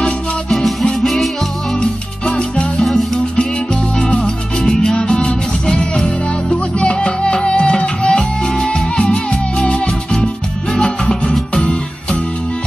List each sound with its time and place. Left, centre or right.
0.5 s music: centre
1.8 s music: centre
4.6 s music: centre